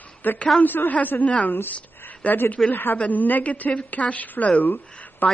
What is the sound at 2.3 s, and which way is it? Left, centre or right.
A woman's voice, left.